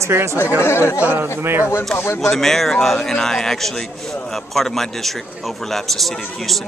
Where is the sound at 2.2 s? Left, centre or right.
Centre.